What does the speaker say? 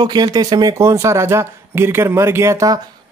खेलते समय कौन सा राजा गिरकर मर गया था?